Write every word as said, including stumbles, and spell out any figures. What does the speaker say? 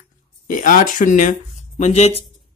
हे आठ शून्य म्हणजेच.